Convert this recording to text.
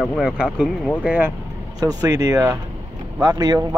Cũng là khá cứng, mỗi cái sơn xi thì bác đi cũng.